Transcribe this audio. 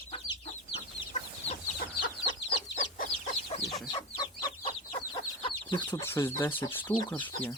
Тише. Їх тут щось 10 штук аж є.